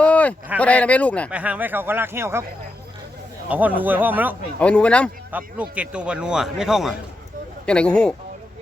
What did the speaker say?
ยเท่าใดนะแม่ลูกน่ะ ไปห่างไว้เขาก็ลากแห้วครับ เอาพ่อหนูไว้พ่อมาแล้ว เอาหนูไปน้ ครับลูกเจ็ดตัวบนัวไม่ท่องอ่ะ ำจังไหนก็ฮู้